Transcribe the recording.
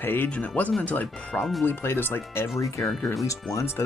page, and it wasn't until I probably played as like every character at least once that